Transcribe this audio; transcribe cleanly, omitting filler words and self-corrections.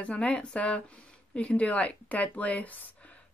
On it, so you can do like deadlifts,